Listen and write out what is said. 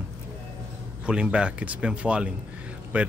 Pulling back. It's been falling. But